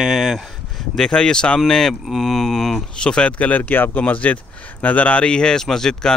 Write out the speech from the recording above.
देखा ये सामने सफ़ेद कलर की आपको मस्जिद नज़र आ रही है। इस मस्जिद का